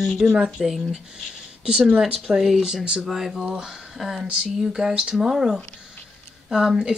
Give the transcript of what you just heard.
Do my thing, do some Let's Plays and survival, and see you guys tomorrow. If